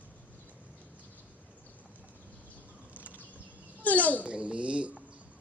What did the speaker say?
มือลง แห่งนี้